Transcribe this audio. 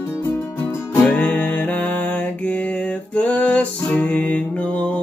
When I give the signal.